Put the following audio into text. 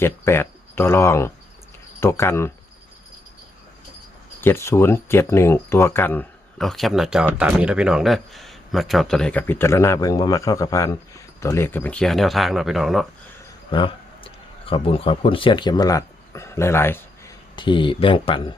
78 ตัวรอง ตัวกัน 70 71 ตัวกัน เอาแคปหน้าจอตามนี้นะพี่น้องเด้อ มักชอบตัวใดกับพิจารณาเบิ่ง บ่มักเข้ากับพาน ตัวเลขก็เป็นแค่แนวทางเนาะพี่น้องเนาะ เนาะ ขอบบุญขอบคุณเซียนเขมราฐหลายๆ ที่แบ่งปัน